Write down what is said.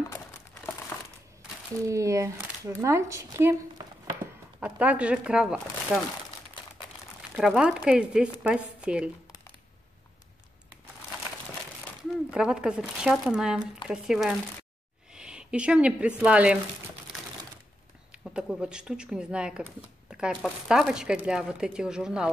И журнальчики, а также кроватка. Кроватка и здесь постель. Кроватка запечатанная, красивая. Еще мне прислали вот такую вот штучку, не знаю, как такая подставочка для вот этих журналов.